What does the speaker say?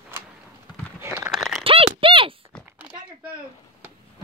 Take this! You got your phone.